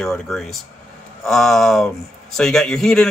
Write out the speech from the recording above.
Degrees. So you got your heating.